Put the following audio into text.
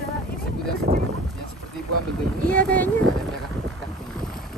Yang seperti ibu ambil dulu. Iya kayaknya.